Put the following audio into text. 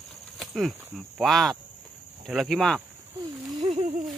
Empat. Ada lagi, Mak.